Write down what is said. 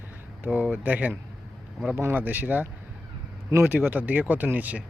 তো দেখেন আমরা বাংলাদেশিরা নৈতিকতার দিকে কত নিচে।